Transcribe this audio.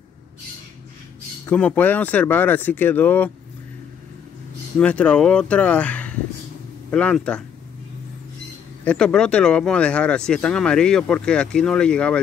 Como pueden observar, así quedó nuestra otra planta. Estos brotes los vamos a dejar así, están amarillos porque aquí no le llegaba el